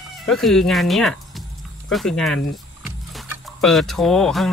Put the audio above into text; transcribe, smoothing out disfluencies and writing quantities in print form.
ก็คืองานเนี้ย ก็คืองาน เปิดโชว์ข้าง